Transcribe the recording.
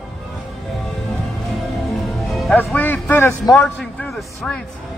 As we finish marching through the streets